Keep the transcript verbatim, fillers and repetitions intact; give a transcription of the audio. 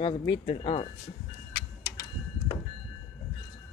Got to beat the uh,